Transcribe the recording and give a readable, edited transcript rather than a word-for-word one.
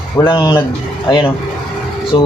Walang ayan oh. So,